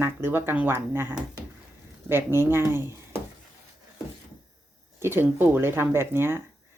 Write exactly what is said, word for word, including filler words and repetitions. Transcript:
ๆหรือว่ากลางวันนะคะ แบบง่ายๆ คิดถึงปู่เลยทำแบบเนี้ย